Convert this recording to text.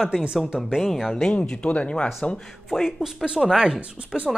Atenção também, além de toda a animação, foi os personagens. Os personagens